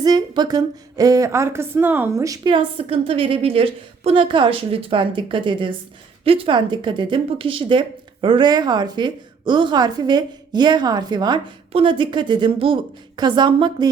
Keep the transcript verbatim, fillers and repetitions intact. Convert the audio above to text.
Bakın e, arkasına almış, biraz sıkıntı verebilir. Buna karşı lütfen dikkat edin. Lütfen dikkat edin. Bu kişide R harfi, I harfi ve Y harfi var. Buna dikkat edin. Bu kazanmakla